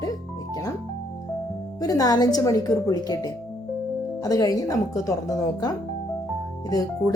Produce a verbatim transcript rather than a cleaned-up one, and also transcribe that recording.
വെക്കണം. ഒരു നാലഞ്ച് മണിക്കൂർ പുളിക്കട്ടെ. അത് കഴിഞ്ഞ് നമുക്ക് തുറന്ന് നോക്കാം. ഇത് കൂടുതൽ.